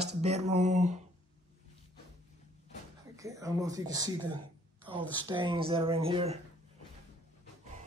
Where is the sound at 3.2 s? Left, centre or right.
Centre.